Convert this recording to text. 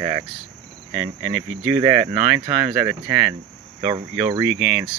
And if you do that 9 times out of 10, you'll regain